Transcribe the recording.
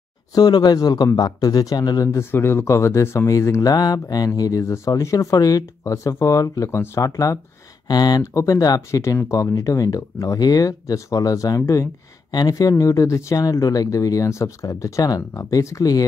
So hello guys, welcome back to the channel. In this video we'll cover this amazing lab, and here is the solution for it. First of all, click on start lab and open the AppSheet incognito window. Now here, just follow as I am doing, and if you are new to the channel, do like the video and subscribe the channel. Now basically here